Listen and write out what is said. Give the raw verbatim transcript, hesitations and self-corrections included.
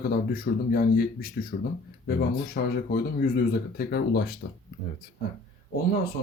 Kadar düşürdüm. Yani yetmiş düşürdüm. Ve ben Evet. bunu şarja koydum. yüzde yüze tekrar ulaştı. Evet. Ondan sonra